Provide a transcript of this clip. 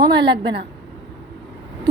মনে লাগবে না।